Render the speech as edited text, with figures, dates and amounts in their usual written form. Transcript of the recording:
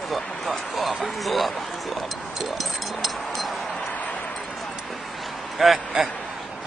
坐，坐吧，坐吧，坐吧，坐吧，坐吧。哎哎。